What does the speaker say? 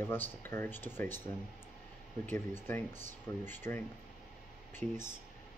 Give us the courage to face them. We give you thanks for your strength, peace,